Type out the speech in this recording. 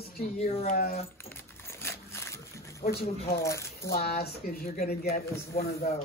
To your, what you would call it, flask as you're going to get is one of those.